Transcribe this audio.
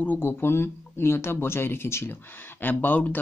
গোপনীয়তা বজায় রেখেছিল। About the